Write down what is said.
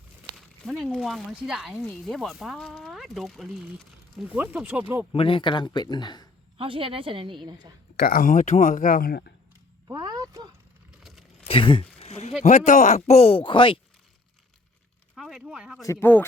มันในงวงมันสิได้นี่เด้บ่ป้าดดกอหลี มันกวนทบๆลบ มันนี่กำลังเป็นนะ เฮาสิเฮ็ดได้ซั่นนี่นะจ๊ะ ก็เอาหัวทั่วคือเก่าหั่นล่ะ ป๊าด บ่ได้เฮ็ด หัวโตหักปลูกค่อย เฮาเฮ็ดหัวเฮาก็ สิปลูก